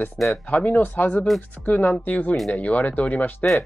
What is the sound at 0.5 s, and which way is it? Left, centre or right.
Speech, left.